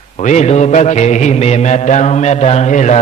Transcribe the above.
Virūpakkhehi me mataṃ mataṃ